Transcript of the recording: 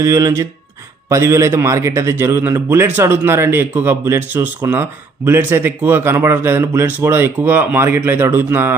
8,000 నుంచి 10,000 అయితే మార్కెట్ అయితే జరుగుతుందండి. బుల్లెట్స్ అడుగుతున్నారండి ఎక్కువగా. బుల్లెట్స్ చూసుకున్నా బుల్లెట్స్ అయితే ఎక్కువగా కనబడట్లేదండి. బుల్లెట్స్ కూడా ఎక్కువగా మార్కెట్లో అయితే అడుగుతున్నారు.